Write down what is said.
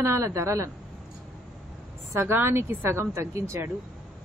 ధరలను సగానికి సగం తగ్గించాడు.